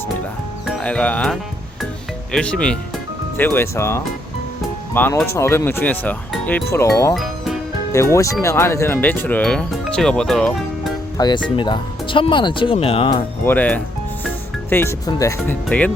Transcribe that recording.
하여간 열심히 대구에서 15,500명 중에서 1% 150명 안에 드는 매출을 찍어보도록 하겠습니다. 1,000만원 찍으면 월에 되기 싶은데 되겠나?